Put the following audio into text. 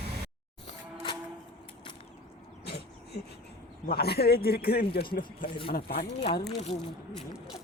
மழை இருக்குதுன்னு சொன்ன. ஆனால் தண்ணி அருமையாக போக மாட்டேங்குது.